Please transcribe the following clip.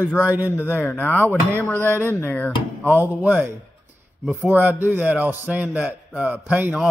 Right into there. Now I would hammer that in there all the way. Before I do that, I'll sand that paint off.